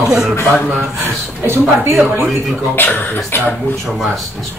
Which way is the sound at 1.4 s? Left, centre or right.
Right.